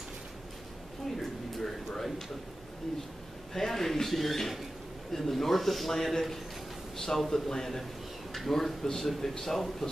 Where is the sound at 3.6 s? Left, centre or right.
Centre.